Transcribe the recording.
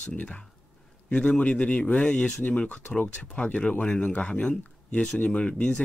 유대 무리들이 왜 예수님을 그토록 체포하기를 원했는가 하면 예수님을 민생